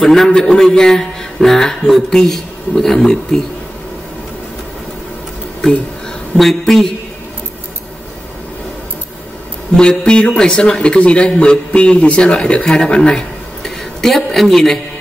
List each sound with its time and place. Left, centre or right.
0.0 s a woman's voice: centre
5.6 s a man's voice: centre
9.8 s a man's voice: centre